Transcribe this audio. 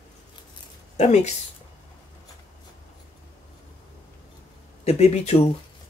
That makes the baby to.